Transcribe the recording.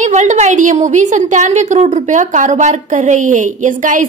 World wide ये movie 97 crore रुपए का कारोबार कर रही है। Yes guys,